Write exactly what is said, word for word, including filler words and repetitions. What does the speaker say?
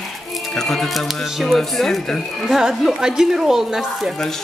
Так вот это вы одну на всех, да? Да, одну, один ролл на всех. Большой.